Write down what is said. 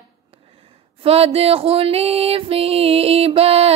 فادخلي في عبادي.